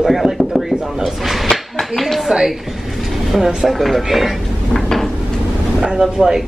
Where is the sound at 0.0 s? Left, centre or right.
Centre.